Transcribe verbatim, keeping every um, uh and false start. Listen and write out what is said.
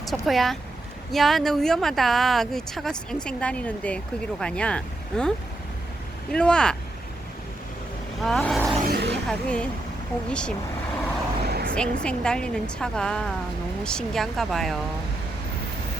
초코야, 야, 너 위험하다. 그 차가 쌩쌩 다니는데 거기로 가냐? 응? 일로 와. 아, 이 하루에 호기심. 쌩쌩 달리는 차가 너무 신기한가 봐요.